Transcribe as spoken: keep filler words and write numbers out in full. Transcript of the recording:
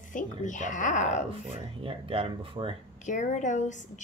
I think we Yeah, we got that guy have. before. Yeah, got him before. Gyarados.